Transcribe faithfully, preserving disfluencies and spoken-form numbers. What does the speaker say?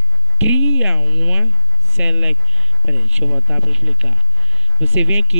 Cria uma select. Peraí, deixa eu voltar para explicar. Você vem aqui.